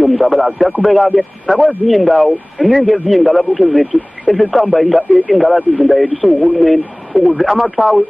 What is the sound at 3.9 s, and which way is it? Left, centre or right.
Speech, left.